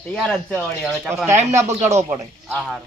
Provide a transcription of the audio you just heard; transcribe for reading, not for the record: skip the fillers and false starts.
તૈયાર જ છે વળી હવે ચકલા. ટાઈમ ના બગાડવો પડે. હા, હારું.